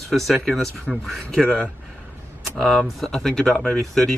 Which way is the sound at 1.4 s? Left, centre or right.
Centre.